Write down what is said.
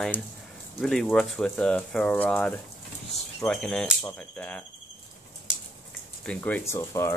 Really works with a ferro rod, striking it, stuff like that. It's been great so far.